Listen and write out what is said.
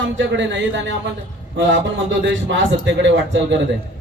आमच्याकडे नाहीत आणि आपण म्हणतो देश महासत्तेकडे वाटचाल करत आहे.